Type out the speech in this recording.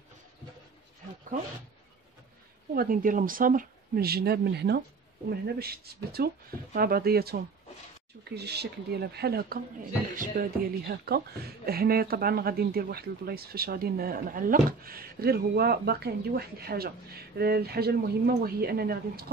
هكا، وغادي ندير المسامر من الجناب من هنا ومن هنا باش يتثبتوا مع بعضياتهم. شوف كيجي الشكل ديالها بحال هكا، يعني الخشبة ديالي هكا. هنايا طبعا غادي ندير واحد البلايص فاش غادي نعلق، غير هو باقي عندي واحد الحاجة المهمة وهي انني غادي نتقب.